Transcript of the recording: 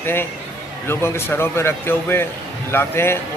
हैं, लोगों के सरों पर रखते हुए लाते हैं।